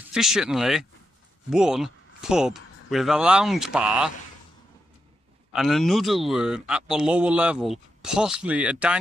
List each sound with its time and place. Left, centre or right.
0.1 s a man's voice: centre
5.5 s a man's voice: centre